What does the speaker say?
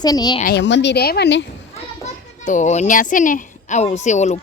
છે ને અહીંયા મંદિરે આવ્યા ને તો ત્યાં છે ને આવું છે ઓલું.